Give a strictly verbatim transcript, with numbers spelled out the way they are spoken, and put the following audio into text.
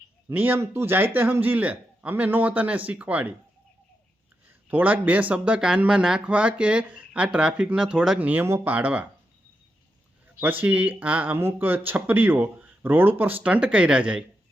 નિયમ તું જાતે સમજી લે, અમે નો તને શીખવાડી. થોડાક બે શબ્દ કાનમાં નાખવા કે આ ટ્રાફિકના થોડાક નિયમો પાળવા. પછી આ અમુક છપરીઓ રોડ ઉપર સ્ટન્ટ કર્યા જાય.